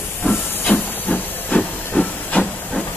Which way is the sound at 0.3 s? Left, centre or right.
Left.